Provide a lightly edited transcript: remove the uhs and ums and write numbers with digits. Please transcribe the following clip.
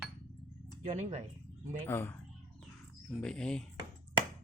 Yua anai wai. Mbĕ. Mbĕ ê.